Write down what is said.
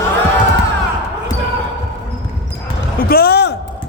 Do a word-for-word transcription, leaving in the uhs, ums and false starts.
그니까!